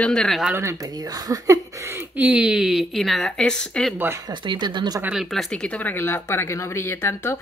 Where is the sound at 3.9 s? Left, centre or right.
Right.